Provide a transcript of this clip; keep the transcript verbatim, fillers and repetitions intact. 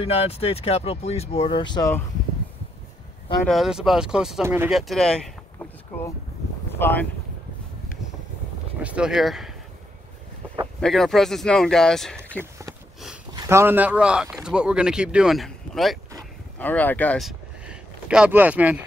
United States Capitol Police border, so kinda this is about as close as I'm gonna get today, which is cool. It's fine. We're still here, making our presence known, guys. Keep pounding that rock. It's what we're gonna keep doing, all right? All right, guys. God bless, man.